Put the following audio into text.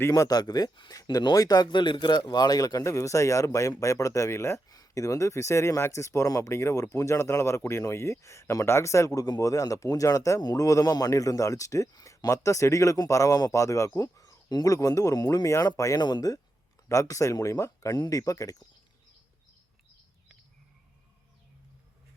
அதிகமாக தாக்குது. இந்த நோய் தாக்குதல் இருக்கிற வாழைகளை கண்டு விவசாயி யாரும் பயப்பட தேவையில்லை. இது வந்து ஃபிசேரியம் ஆக்சிஸ்போரம் அப்படிங்கிற ஒரு பூஞ்சானத்தினால் வரக்கூடிய நோய். நம்ம டாக்டர் சாயில் கொடுக்கும்போது அந்த பூஞ்சானத்தை முழுவதுமாக மண்ணிலிருந்து அழிச்சிட்டு மற்ற செடிகளுக்கும் பரவாமல் பாதுகாக்கும். உங்களுக்கு வந்து ஒரு முழுமையான பயனை வந்து டாக்டர் சாயில் மூலிமா கண்டிப்பாக கிடைக்கும்.